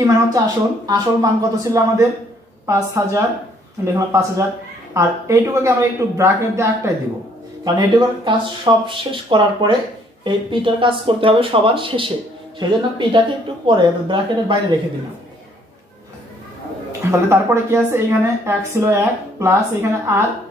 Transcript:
মানে হচ্ছে আসল, আসল মান কত ছিল আমাদের 5000, লিখলাম 5000। আর এইটুকুকে আমরা একটু ব্র্যাকেট দিয়ে একটাই দিব, কারণ এইটুকুর কাজ সব শেষ করার পরে এই পিটার কাজ করতে হবে সবার শেষে, সেই জন্য পিটাকে একটু পরে ব্র্যাকেটের বাইরে রেখে দিলাম। তাহলে তারপরে কি আছে, এখানে 1 ছিল 1 প্লাস এখানে আর।